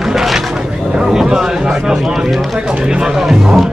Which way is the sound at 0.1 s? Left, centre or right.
Centre.